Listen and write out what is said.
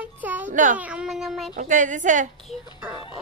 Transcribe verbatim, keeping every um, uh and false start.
No. Okay, this is.